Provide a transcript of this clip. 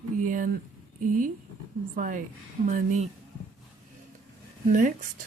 N E Y, money. Next.